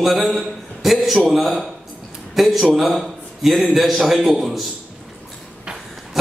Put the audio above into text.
Bunların pek çoğuna yerinde şahit oldunuz.